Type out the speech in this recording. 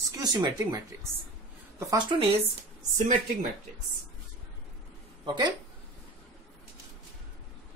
Skew symmetric matrix. The first one is symmetric matrix. Okay.